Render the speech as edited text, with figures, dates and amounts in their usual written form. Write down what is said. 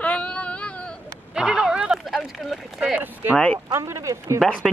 Did you not realise I'm just going to look at it? Mate, I'm going to be a skip. Best.